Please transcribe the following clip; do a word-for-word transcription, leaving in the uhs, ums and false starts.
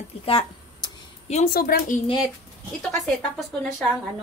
Mantika. Yung sobrang init. Ito kasi, tapos ko na siyang ano,